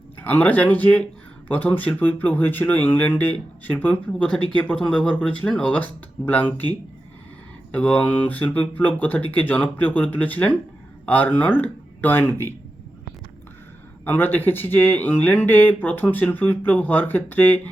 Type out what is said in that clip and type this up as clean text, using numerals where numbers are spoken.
আমরা জানি যে প্রথম শিল্প বিপ্লব হয়েছিল ইংল্যান্ডে। শিল্প বিপ্লব কথাটি কে প্রথম ব্যবহার করেছিলেন? অগাস্ট ব্লাঙ্কি। এবং শিল্প বিপ্লব কথাটিকে জনপ্রিয় করে তুলেছিলেন আর্নল্ড টয়েনবি। আমরা দেখেছি যে ইংল্যান্ডে প্রথম শিল্প বিপ্লব হওয়ার ক্ষেত্রে